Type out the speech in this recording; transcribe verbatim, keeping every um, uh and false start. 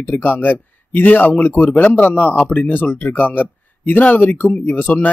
இருக்காங்க. இது அவங்களுக்கு ஒரு விளம்பரம் தான் அப்படின்னு சொல்லிட்டு இருக்காங்க. இதனால் வரைக்கும் இவ சொன்ன